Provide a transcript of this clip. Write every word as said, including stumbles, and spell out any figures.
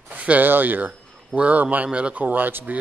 Failure. Where are my medical rights being